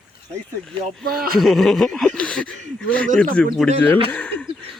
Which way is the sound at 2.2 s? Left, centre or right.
Centre.